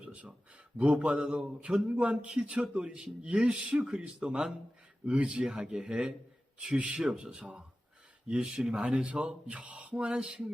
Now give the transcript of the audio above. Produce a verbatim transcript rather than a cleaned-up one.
무엇보다도 견고한 기초돌이신 예수 그리스도만 의지하게 해 주시옵소서. 예수님 안에서 영원한 생명.